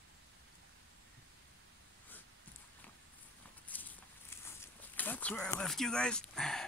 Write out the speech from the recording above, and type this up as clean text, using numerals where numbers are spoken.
That's where I left you guys.